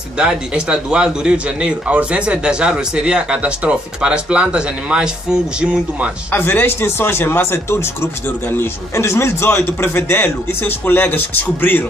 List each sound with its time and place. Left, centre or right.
0.2 s a man's voice: centre
6.3 s speech: left